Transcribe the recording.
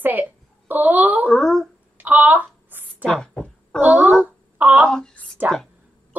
Say it. O, A, sta. O, A, sta.